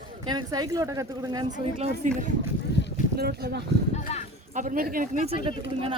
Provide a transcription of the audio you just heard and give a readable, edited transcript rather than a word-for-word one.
எனக்கு சைக்கிள் ஓட்ட கற்றுக் கொடுங்கன்னு சொல்லிட்டுலாம் ஒரு சிங்கர் இந்த ரோட்டில் தான். அப்புறமேட்டுக்கு எனக்கு நீச்சல் கற்றுக் கொடுங்க.